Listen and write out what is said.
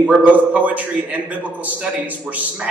Where both poetry and biblical studies were smashed.